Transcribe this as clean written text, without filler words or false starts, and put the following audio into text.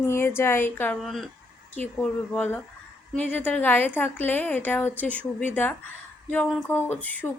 নিয়ে যাই, কারণ কি করবে বলো, নিজেদের গাড়ি থাকলে এটা হচ্ছে সুবিধা। যখন।